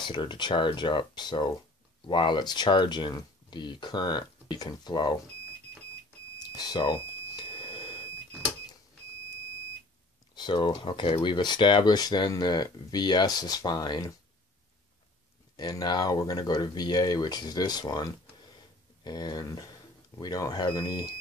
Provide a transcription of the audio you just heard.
To charge up, so while it's charging, the current can flow. So okay, we've established then that VS is fine, and now we're going to go to VA, which is this one, and we don't have any.